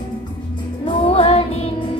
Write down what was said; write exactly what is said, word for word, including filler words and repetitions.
නුවණින්.